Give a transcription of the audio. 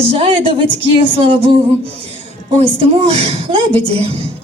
Приїжджає до батьків, слава Богу. Ось тому лебеді.